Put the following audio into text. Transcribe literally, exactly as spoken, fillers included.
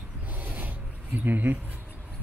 Mm-hmm.